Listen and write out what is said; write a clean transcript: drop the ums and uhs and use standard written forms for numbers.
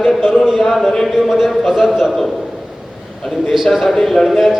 तरुण या नरेटिव्ह मध्ये फसत जातो आणि देशासाठी लढण्याची.